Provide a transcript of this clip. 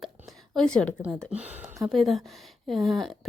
ഒഴിച്ച് കൊടുക്കുന്നത്. അപ്പോൾ ഇതാ.